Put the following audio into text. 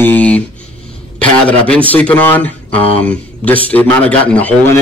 The pad that I've been sleeping on, just it might have gotten a hole in it.